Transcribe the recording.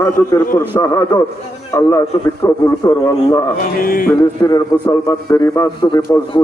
শাহাদতের পর শাহাদত আল্লাহ তুমি কবুল করো আল্লাহ। ফিলিস্তিনের মুসলমানদের ঈমান তুমি মজবুত।